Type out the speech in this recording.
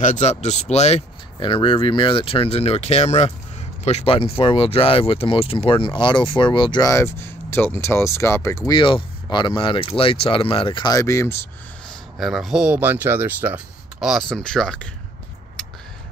Heads-up display and a rear view mirror that turns into a camera. Push button four-wheel drive with the most important auto four-wheel drive, tilt and telescopic wheel, automatic lights, automatic high beams, and a whole bunch of other stuff. Awesome truck.